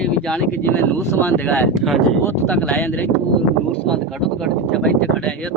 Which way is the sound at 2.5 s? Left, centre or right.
Left.